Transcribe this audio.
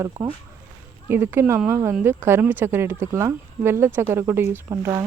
இருக்கும். இதுக்கு நம்ம வந்து கரும்பு சர்க்கரை எடுத்துக்கலாம். வெள்ளை சர்க்கரை கூட யூஸ் பண்ணுறாங்க.